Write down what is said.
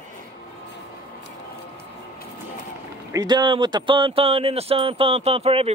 Are you done with the fun, fun in the sun, fun, fun for everyone?